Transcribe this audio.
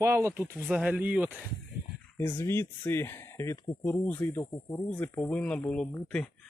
Тут взагалі от і звідси від кукурузи до кукурузи повинно було бути.